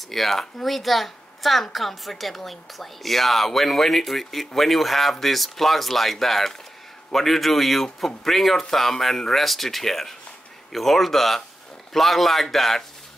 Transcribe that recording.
Yeah. With the thumb comfortably in place. Yeah, when you have these plugs like that, what do you do? You bring your thumb and rest it here. You hold the plug like that.